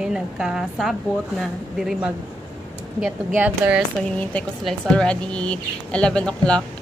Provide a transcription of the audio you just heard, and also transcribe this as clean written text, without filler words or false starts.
Nagkasabot na diri mag get together. So, hinihintay ko sila. It's already 11 o'clock.